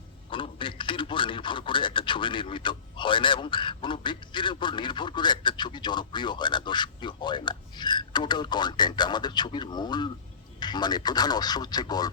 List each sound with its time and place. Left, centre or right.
0.3 s a man's voice: left